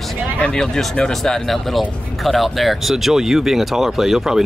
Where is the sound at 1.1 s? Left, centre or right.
Centre.